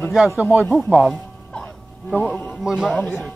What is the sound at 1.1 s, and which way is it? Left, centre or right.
Music, centre.